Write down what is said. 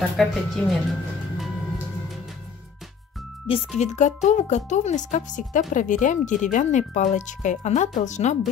45 минут. Бисквит готов. Готовность, как всегда, проверяем деревянной палочкой. Она должна быть